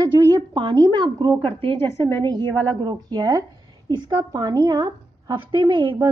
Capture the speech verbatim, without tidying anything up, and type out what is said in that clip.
जो ये पानी में आप ग्रो करते हैं, जैसे मैंने ये वाला ग्रो किया है, इसका पानी आप हफ्ते में एक बार।